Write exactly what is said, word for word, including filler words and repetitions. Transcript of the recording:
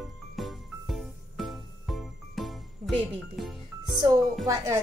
Baby B. So uh,